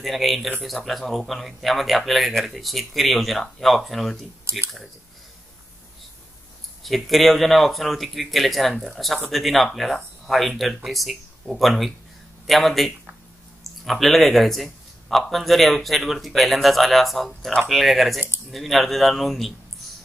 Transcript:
काही इंटरफेस आपल्यासमोर ओपन होईल. त्यामध्ये आपल्याला काय करायचं आहे, शेतकरी योजना या ऑप्शनवरती क्लिक करायचं आहे. शेतकरी योजना या ऑप्शनवरती क्लिक केल्याच्या नंतर अशा पद्धतीने आपल्याला हा इंटरफेस एक ओपन होईल. त्यामध्ये आपल्याला काय करायचं आहे, आपण जर या वेबसाईटवरती पहिल्यांदाच आला असाल तर आपल्याला काय करायचं आहे, नवीन अर्जदार नोंदणी.